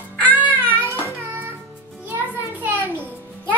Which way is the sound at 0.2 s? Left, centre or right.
Left.